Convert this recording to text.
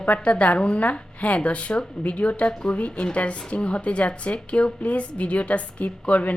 ব্যাপারটা দারুণ না? হ্যাঁ দর্শক, ভিডিওটা খুবই ইন্টারেস্টিং হতে যাচ্ছে, কেউ প্লিজ ভিডিওটা স্কিপ করবেন।